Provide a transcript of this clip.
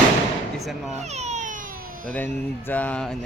Kisan mo. Lorenza.